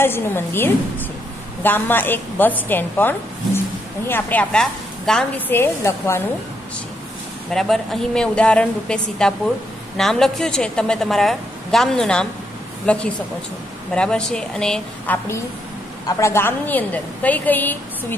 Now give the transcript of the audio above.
માતાજીનું મંદિર છે. ગામમાં એક બસ સ્ટેન્ડ પણ છે. અહીં આપણે આપણા ગામ વિશે લખવાનું છે, બરાબર? અહીં મેં ઉદાહરણ રૂપે સીતાપુર નામ લખ્યું છે. તમે તમારા ગામનું નામ લખી શકો છો, બરાબર છે? અને આપણા ગામની અંદર કઈ કઈ સુવિધા.